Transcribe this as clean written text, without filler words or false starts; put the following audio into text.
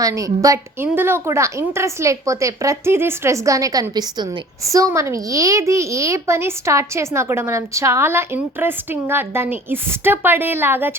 అని. బట్ ఇందులో కూడా ఇంట్రెస్ట్ లేకపోతే ప్రతిదీ స్ట్రెస్గానే కనిపిస్తుంది. సో మనం ఏ పని స్టార్ట్ చేసినా కూడా మనం చాలా ఇంట్రెస్టింగ్గా దాన్ని ఇష్టపడేలాగా.